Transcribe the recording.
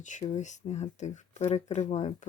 Весь негатив. Перекриваю.